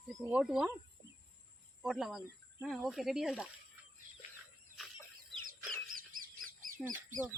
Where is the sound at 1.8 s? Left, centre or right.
Centre.